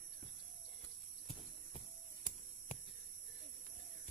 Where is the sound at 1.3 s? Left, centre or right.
Left.